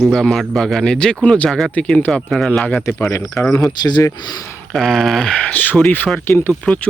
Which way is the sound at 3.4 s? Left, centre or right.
Left.